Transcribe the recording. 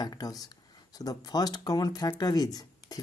Factors. So the first common factor is